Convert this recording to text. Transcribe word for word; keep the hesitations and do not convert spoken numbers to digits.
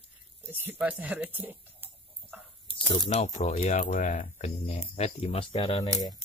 Si pasar cek. Serukna bro iya kowe genine. Kayak Dimas karane ya.